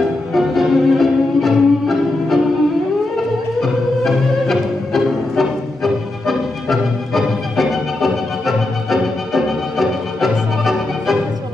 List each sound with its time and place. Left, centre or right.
0.3 s music: centre
3.6 s music: centre